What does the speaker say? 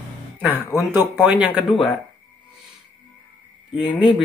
Nah, untuk poin yang kedua, ini.